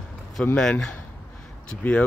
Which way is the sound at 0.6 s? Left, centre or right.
Centre.